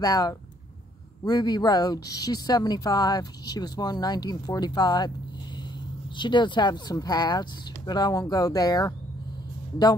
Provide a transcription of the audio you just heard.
About Ruby Rhodes. She's 75. She was born in 1945. She does have some past, but I won't go there. Don't.